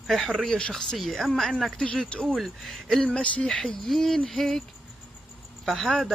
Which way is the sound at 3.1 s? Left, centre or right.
Centre.